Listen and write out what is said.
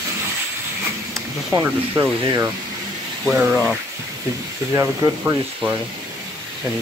I just wanted to show here where if you have a good prespray and you